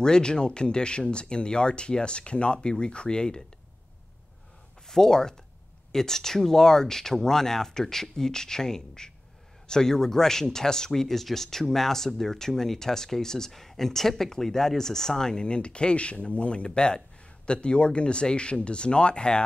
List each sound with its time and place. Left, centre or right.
0.0 s speech: centre
4.8 s speech: centre